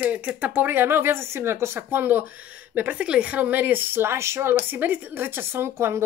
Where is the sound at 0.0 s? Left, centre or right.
Right.